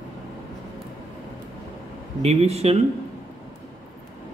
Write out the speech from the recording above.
Division.